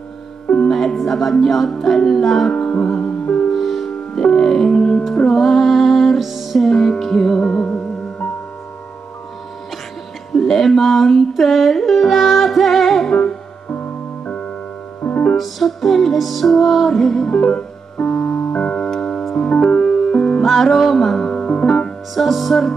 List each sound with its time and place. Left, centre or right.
0.7 s music: centre
5.4 s music: centre
10.3 s music: centre
14.2 s piano: left
15.3 s music: centre
17.3 s music: centre
17.9 s keyboard: left
18.3 s music: left
18.8 s piano: centre
19.5 s music: left
19.8 s music: centre
20.4 s music: centre
21.3 s music: left
22.1 s music: centre